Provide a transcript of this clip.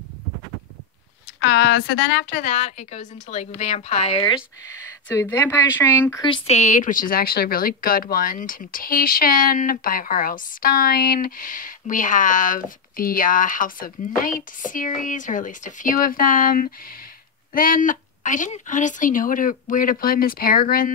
So then after that, it goes into like vampires. So we have Vampire Shrine, Crusade, which is actually a really good one. Temptation by R.L. Stine. We have the House of Night series, or at least a few of them. Then I didn't honestly know where to put Miss Peregrine.